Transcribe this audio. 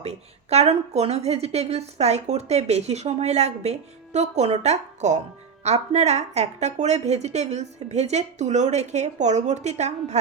কারণ কোনো vegetables fry করতে বেশি সময় লাগবে তো কোনোটা কম। আপনারা একটা করে ভেজিটেবলস ভেজে তুলেও রেখে পরবর্তীটা।